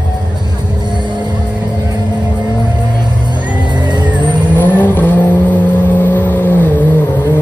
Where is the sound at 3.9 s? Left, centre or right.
Centre.